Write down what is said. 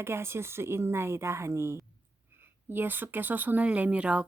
하실 수 있나이다 하니 예수께서 손을 내밀어.